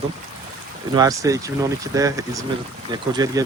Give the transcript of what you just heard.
Üniversite 2012'de İzmir Kocaeli.